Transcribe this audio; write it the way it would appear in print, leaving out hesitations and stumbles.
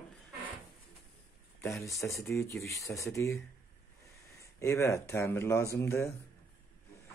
Dəhliz hissəsidir, giriş hissəsidir. Evə təmir lazımdır.